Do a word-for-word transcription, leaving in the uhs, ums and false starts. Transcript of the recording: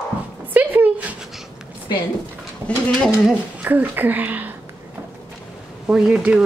Spin for me. Spin. Good girl. What are you doing?